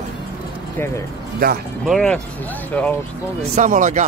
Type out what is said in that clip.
Tebe. Da. Moraš se osloniti. Samo lagano.